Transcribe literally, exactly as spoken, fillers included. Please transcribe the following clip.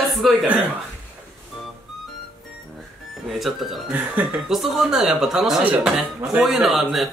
すごいから今。寝ちゃったから。コストコね、やっぱ楽しいよね。こういうのはね。